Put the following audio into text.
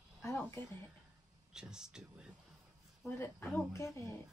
I don't get it. Just do it. What? I don't get it.